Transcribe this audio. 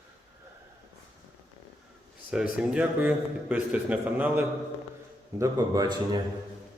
Все, всім дякую. Підписуйтесь на канали. До побачення.